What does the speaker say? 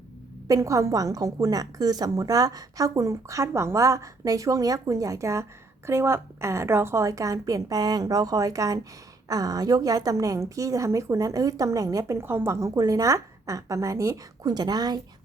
เป็นความหวังของคุณอะคือสมมุติว่าถ้าคุณคาดหวังว่าในช่วงนี้คุณอยากจะเขาเรียกว่ารอคอยการเปลี่ยนแปลง รอคอยการ โยกย้ายตำแหน่งที่จะทำให้คุณนั้นเอ้ยตำแหน่งนี้เป็นความหวังของคุณเลยนะประมาณนี้คุณจะได้